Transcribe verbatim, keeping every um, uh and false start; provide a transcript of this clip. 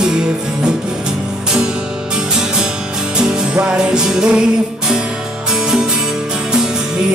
If you again. So why did you leave me?